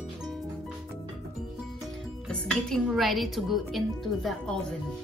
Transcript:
It's getting ready to go into the oven.